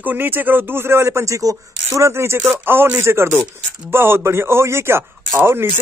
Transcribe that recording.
को नीचे करो, दूसरे वाले पंछी को तुरंत नीचे करो, आओ नीचे कर दो, बहुत बढ़िया। ओह ये क्या, आओ नीचे।